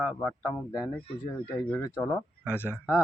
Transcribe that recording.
বার্তা মোক দেয় নাই, কইছে ওইটা এইভাবে চলো। আচ্ছা। হ্যাঁ।